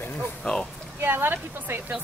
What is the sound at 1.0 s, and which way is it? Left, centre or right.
Speech, right.